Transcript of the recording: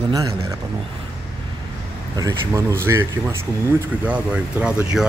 Né, galera? Para não... A gente manuseia aqui, mas com muito cuidado a entrada de ar.